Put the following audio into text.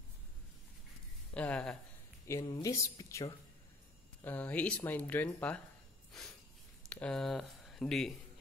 In this picture, he is my grandpa. The